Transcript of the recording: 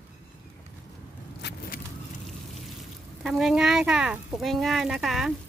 ทำง่ายๆค่ะปลูกง่ายๆนะคะ